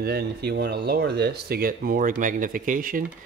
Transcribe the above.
And then if you want to lower this to get more magnification,